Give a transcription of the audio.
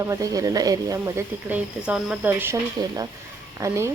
मध्ये गेलेलो एरियामध्ये, तिकडे इथे जाऊन मग दर्शन केलं आणि.